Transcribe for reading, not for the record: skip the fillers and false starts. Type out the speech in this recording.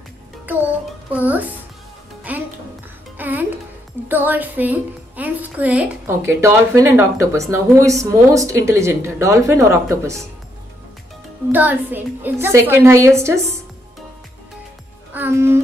Octopus and dolphin and squid. Okay, dolphin and octopus. Now, who is most intelligent, dolphin or octopus? Dolphin is the second highest is?